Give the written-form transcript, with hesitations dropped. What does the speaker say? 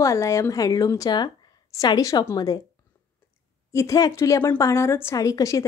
आलायम हँडलूमच्या साडी शॉपमध्ये. इथे ॲक्च्युली आपण पाहणार आहोत साडी कशी.